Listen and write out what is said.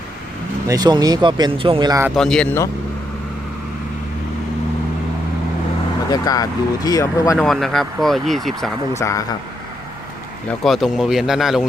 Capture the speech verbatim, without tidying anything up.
ในช่วงนี้ก็เป็นช่วงเวลาตอนเย็นเนาะ บรรยากาศอยู่ที่อำเภอวานอนนะครับ ก็ ยี่สิบสาม องศาครับ แล้วก็ตรงบริเวณด้านหน้าโรง